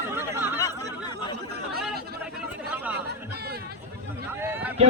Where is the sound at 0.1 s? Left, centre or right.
Centre.